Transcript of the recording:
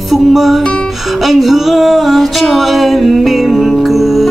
Phúc mới anh hứa cho em mỉm cười.